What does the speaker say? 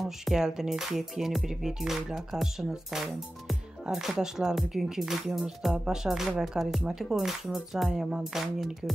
Hoş geldiniz. Yepyeni bir videoyla karşınızdayım. Arkadaşlar, bugünkü videomuzda başarılı ve karizmatik oyuncumuz Can Yaman'dan yeni